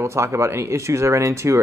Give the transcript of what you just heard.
We'll talk about any issues I ran into or